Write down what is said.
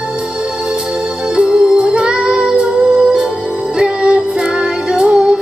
Góralu, wracaj do.